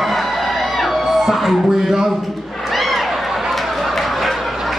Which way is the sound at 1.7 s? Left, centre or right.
Centre.